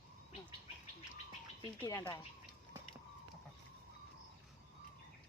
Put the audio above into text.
กินอะไร